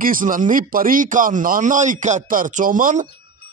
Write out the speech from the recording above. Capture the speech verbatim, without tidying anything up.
इस नन्ही परी का नाना इकहत्तर चौवन।